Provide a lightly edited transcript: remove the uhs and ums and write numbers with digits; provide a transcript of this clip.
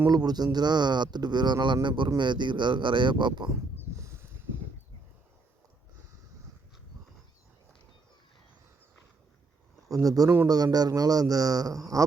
முள் பிடிச்சிருந்துச்சுன்னா அத்துட்டு போயிடும். அதனால் அண்ணன் பொறுமையாக ஏற்றிக்கிறாரு கரையை பார்ப்போம். கொஞ்சம் பெருங்குண்ட கண்டையாக இருக்கனால அந்த.